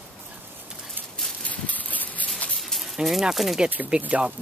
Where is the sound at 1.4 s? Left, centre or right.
Left.